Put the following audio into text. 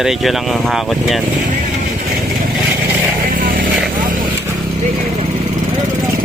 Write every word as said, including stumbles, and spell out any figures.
Diretso lang ang hakot niyan.